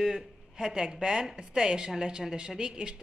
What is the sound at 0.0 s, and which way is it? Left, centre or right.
A man's voice, centre.